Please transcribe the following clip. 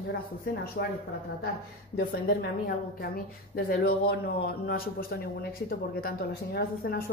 Señora Azucena Suárez para tratar de ofenderme a mí, algo que a mí desde luego no ha supuesto ningún éxito, porque tanto la señora Azucena